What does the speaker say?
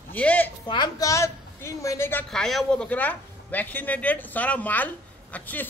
ये फार्म का 3 महीने का खाया हुआ बकरा, वैक्सीनेटेड सारा माल, अच्छी।